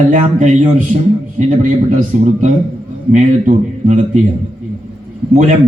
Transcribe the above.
എല്ലാം കഴിഞ്ഞ വർഷം എൻ്റെ പ്രിയപ്പെട്ട സുഹൃത്ത് മേഴത്തൂർ നടത്തിയ മൂലം.